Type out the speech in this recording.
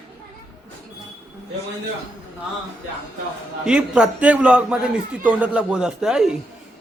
ही प्रत्येक ब्लॉग मध्ये नुसती तोंडातला बोध असते आई.